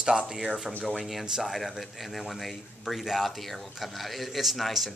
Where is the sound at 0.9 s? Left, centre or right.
Centre.